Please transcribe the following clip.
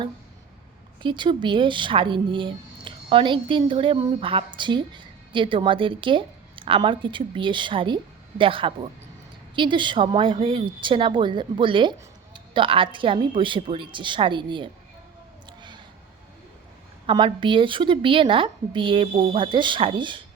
কিছু বিয়ের শাড়ি নিয়ে। অনেক দিন ধরে আমি ভাবছি যে তোমাদেরকে আমার কিছু বিয়ের শাড়ি দেখাবো, কিন্তু সময় হয়ে উঠছে না বলে তো আজকে আমি বসে পড়েছি শাড়ি নিয়ে। আমার বিয়ে, শুধু বিয়ে না, বিয়ে বৌভাতের শাড়ি।